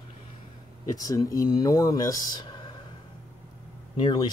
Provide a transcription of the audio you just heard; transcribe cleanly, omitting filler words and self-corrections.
It's an enormous, nearly